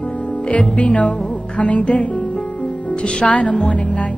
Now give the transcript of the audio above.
There'd be no coming day to shine a morning light.